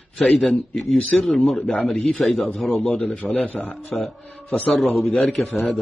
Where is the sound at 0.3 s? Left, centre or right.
Centre.